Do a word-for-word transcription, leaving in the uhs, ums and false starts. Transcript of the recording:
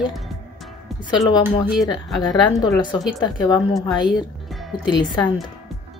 Y solo vamos a ir agarrando las hojitas que vamos a ir utilizando.